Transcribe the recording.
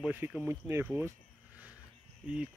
O boi fica muito nervoso e